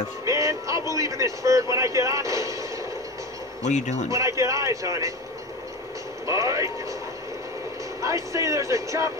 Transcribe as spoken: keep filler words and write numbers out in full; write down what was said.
Man, I'll believe in this bird when I get eyes. What are you doing? When I get eyes on it. Mike? I say there's a chopper.